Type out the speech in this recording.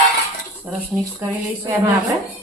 સરસ મિક્સ કરી લઈશું. એમાં આપણે.